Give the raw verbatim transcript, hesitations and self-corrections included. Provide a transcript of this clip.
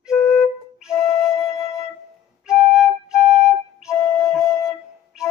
(no speech)